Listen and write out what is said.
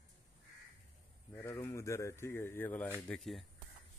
मेरा रूम उधर है, ठीक है, ये वाला है, देखिए।